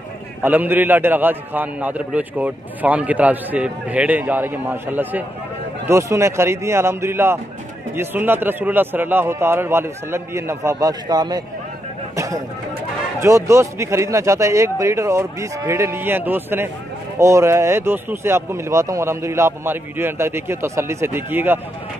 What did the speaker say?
अल्हम्दुलिल्लाह डेरा Ghazi Khan Nadar Bloch goat farm की तरफ से भेड़ें जा रही हैं माशाअल्लाह से, दोस्तों ने ख़रीदी हैं अल्हम्दुलिल्लाह। ये सुन्नत रसूलुल्लाह सल्लल्लाहु अलैहि वसल्लम भी ये नफ़ा बख्श काम है। जो दोस्त भी ख़रीदना चाहता है, एक ब्रीडर और 20 भेड़ें ली हैं दोस्त ने, और ये दोस्तों से आपको मिलवाता हूँ अल्हम्दुलिल्लाह। आप हमारी वीडियो एंड तक देखिए, तसल्ली से देखिएगा।